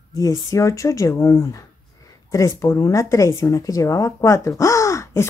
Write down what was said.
18, llevo una. 3 por 1, 3, y una que llevaba 4. ¡Ah! Es